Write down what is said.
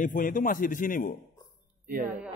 Infonya itu masih di sini, Bu. Iya.